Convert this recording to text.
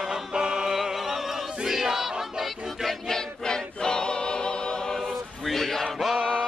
Siyahamba kukenyekwenkos. We are.